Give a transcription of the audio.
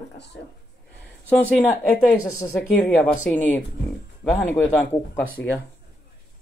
Se on? Se on siinä eteisessä se kirjava sini, vähän niin kuin jotain kukkasia.